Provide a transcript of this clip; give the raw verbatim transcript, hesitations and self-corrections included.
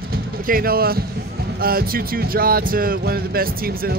Okay, Noah, uh, two two draw to one of the best teams in the